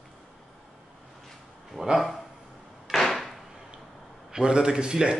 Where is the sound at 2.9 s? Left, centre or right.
Centre.